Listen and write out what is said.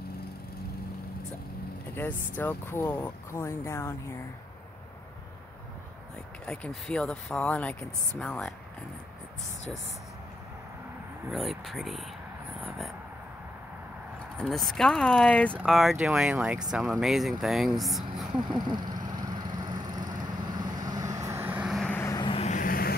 It is still cooling down here. Like, I can feel the fall and I can smell it, and it's just really pretty. I love it. And the skies are doing like some amazing things.